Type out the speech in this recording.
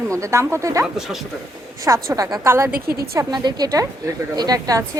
মধ্যে দাম কত এটা? মাত্র 700 টাকা। 700 টাকা। কালার দেখিয়ে দিচ্ছি আপনাদেরকে এটার। এটা একটা আছে।